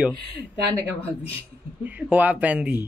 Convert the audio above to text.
ဒါနဂါးမောက်သီး ဟိုကပန်းသီး။